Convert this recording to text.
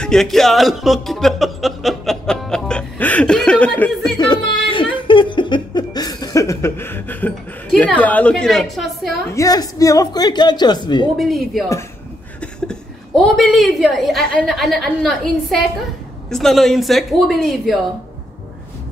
You can't look, you know. Kino, what is it now, man? Kino, can I trust you? Yes, babe, of course you can trust me. Who believe you? Who believe you? I'm not insect. It's not no insect. Who believe you?